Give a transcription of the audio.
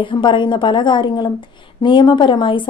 അദ്ദേഹം പറയുന്ന പല കാര്യങ്ങളും നിയമപരമായി.